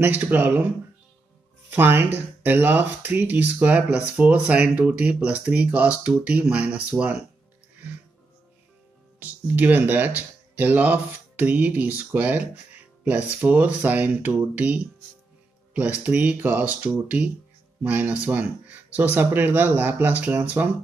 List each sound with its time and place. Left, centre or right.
0.0 s speech: right
1.7 s speech: right
9.2 s speech: right